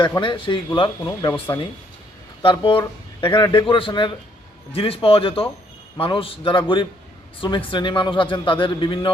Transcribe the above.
এখন সেইগুলার কোনো ব্যবস্থা নেই। তারপর এখানে ডেকোরেশনের জিনিস পাওয়া যেত, মানুষ যারা গরিব শ্রমিক শ্রেণী মানুষ আছেন তাদের বিভিন্ন।